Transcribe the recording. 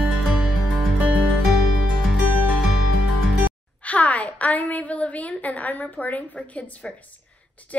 Hi, I'm Ava Levine, and I'm reporting for Kids First. Today